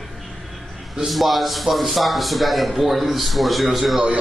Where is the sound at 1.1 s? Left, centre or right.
Centre.